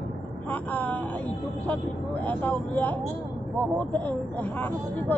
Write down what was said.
ইটোৰ পিছত সিটো এটা উলিয়াই বহুত হাৰাশাস্তি।